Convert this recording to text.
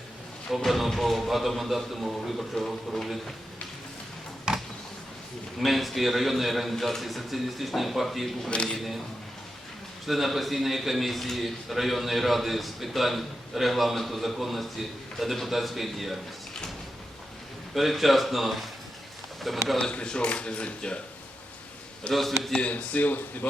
Обрано по багатомандатному виборчому округу Менської районної організації Соціалістичної партії України, члена постійної комісії районної ради з питань регламенту, законності та депутатської діяльності. Передчасно Віктор Михайлович пішов із життя. Розквіті сил і.